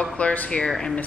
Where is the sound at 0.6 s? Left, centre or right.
Centre.